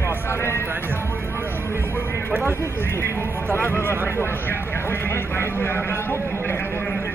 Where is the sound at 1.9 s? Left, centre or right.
Left.